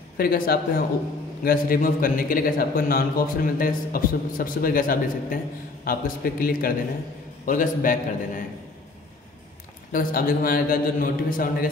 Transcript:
फिर गैस आपको यहाँ गैस रिमूव करने के लिए गैस आपको नॉन का ऑप्शन मिलता है। अब सबसे पहले गैस आप देख सकते हैं, आपको इस पर क्लिक कर देना है और गैस बैक कर देना है। तो गैस आप देखो हमारे का जो नोटिफिकेशन साउंड है।